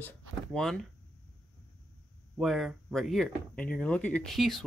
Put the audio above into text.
One wire right here, and you're going to look at your key switch.